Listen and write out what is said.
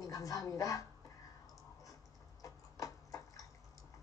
감사합니다.